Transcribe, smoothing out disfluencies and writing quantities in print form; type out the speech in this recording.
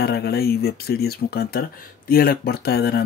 ಈ web series ಮುಖಾಂತರ ಹೇಳಕ್ಕೆ ಬರ್ತಾ ಇದ್ದಾರೆ.